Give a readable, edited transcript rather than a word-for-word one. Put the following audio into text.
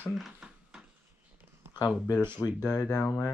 Kind of a bittersweet day down there.